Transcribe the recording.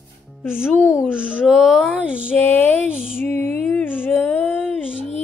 Jou, jo, je, ju, je, ji.